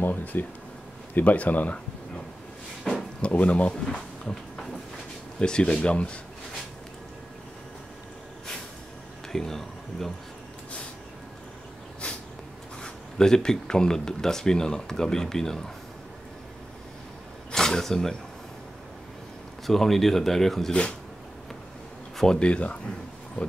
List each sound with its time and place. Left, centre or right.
0.0 s speech: left
2.8 s drawer open or close: centre
3.2 s speech: left
3.9 s a sound: centre
5.4 s speech: centre
9.3 s speech: centre
12.8 s speech: centre
17.5 s a sound: centre
19.6 s speech: centre
22.1 s a sound: centre
22.4 s speech: left